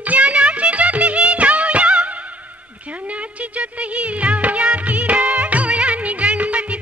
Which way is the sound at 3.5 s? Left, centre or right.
Right.